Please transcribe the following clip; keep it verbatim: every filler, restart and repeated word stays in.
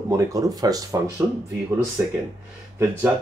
মনে করো first function, V হলো সেকেন্ড। তাহলে যা।